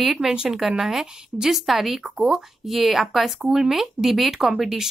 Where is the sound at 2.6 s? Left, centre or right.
Centre.